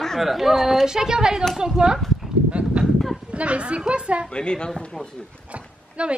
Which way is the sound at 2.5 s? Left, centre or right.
Right.